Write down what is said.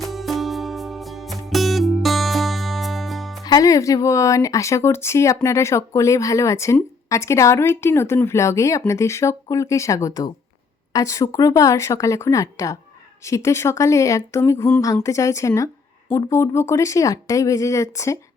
Hello everyone, আশা করছি আপনারা সকলে ভালো আছেন। আজকের আরও একটি নতুন ভ্লগে আপনাদের সকলকে স্বাগত। আজ শুক্রবার, সকাল এখন 8টা। শীতের সকালে একদমই ঘুম ভাঙতে চাইছে না, উঠবো উঠবো করে সেই 8টাই বেজে যাচ্ছে।